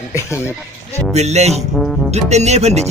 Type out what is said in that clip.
Billahi duk ɗan nefan da.